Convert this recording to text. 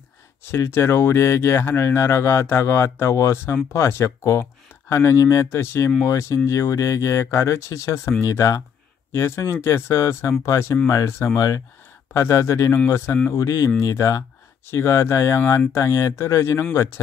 실제로 우리에게 하늘나라가 다가왔다고 선포하셨고 하느님의 뜻이 무엇인지 우리에게 가르치셨습니다. 예수님께서 선포하신 말씀을 받아들이는 것은 우리입니다. 씨가 다양한 땅에 떨어지는 것처럼.